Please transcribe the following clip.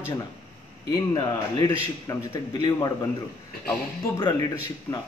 ಜನ ಏನು ಲೀಡರ್ಶಿಪ್ ನಮ್ಮ ಜೊತೆಗೆ ಬಿಲೀವ್ ಮಾಡಿ ಬಂದರು, ಆ ಒಬ್ಬೊಬ್ಬರ ಲೀಡರ್ಶಿಪ್ನ.